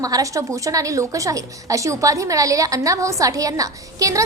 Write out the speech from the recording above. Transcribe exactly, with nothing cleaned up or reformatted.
महाराष्ट्र भूषण आणि लोकशाहीर अशी उपाधी मिळालेल्या अण्णाभाऊ साठे यांना केंद्र.